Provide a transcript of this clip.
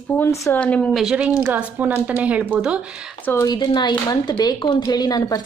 Spoons ನಿಮ್ಗೆ measuring spoon ಅಂತಲೇ ಹೇಳ್ಬೋದು. ಸೊ ಇದನ್ನು ಈ ಮಂತ್ ಬೇಕು ಅಂತ ಹೇಳಿ ನಾನು.